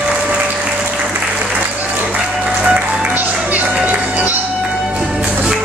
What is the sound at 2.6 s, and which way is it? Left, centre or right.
Music, right.